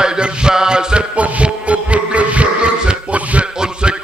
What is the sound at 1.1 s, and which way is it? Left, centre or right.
Music, right.